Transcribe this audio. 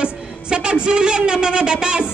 Sa pagsulong ng mga batas.